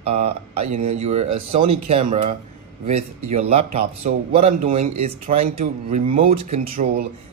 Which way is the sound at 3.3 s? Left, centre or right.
Centre.